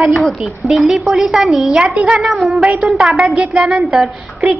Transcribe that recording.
झाली होती. दिल्ली पोलिसांनी या तिघांना मुंबईतून ताब्यात घेतल्यानंतर.